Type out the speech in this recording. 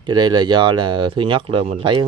Cái đây là do là thứ nhất là mình lấy.